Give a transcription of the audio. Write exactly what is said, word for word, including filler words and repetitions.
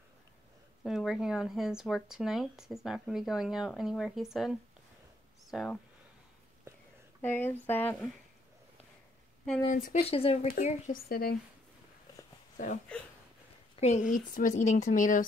He's gonna be working on his work tonight. He's not gonna be going out anywhere, he said. So there is that. And then Squish is over here just sitting. So Greenie eats was eating tomatoes.